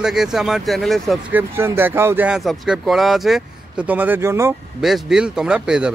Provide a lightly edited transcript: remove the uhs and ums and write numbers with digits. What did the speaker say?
থেকে এসে আমার চ্যানেলে সাবস্ক্রিপশন দেখাও যে হ্যাঁ সাবস্ক্রাইব করা আছে, তো তোমাদের জন্য বেস্ট ডিল তোমরা পেয়ে যাবে।